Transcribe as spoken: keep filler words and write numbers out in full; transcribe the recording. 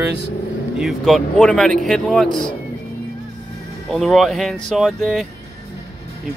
You've got automatic headlights on the right hand side there. You've